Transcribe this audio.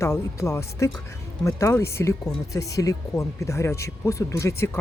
Метал і пластик, метал і силікон. Це силікон під гарячий посуд, дуже цікаво.